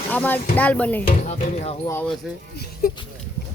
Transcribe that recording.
આમાં દાલ બને. આ પેલી હાહુ આવે છે.